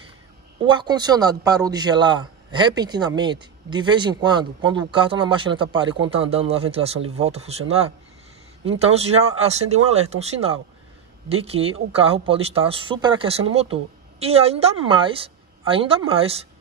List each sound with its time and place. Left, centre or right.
0.7 s a man's voice: centre